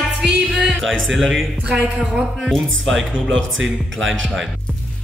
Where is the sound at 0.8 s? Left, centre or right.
Centre.